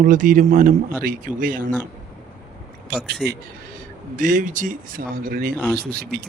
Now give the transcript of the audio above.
തീരുമാനം അറിയിക്കുകയാണ്. പക്ഷേ ദേവ്ജി സാഗറിനെ ആശ്വസിപ്പിക്കും.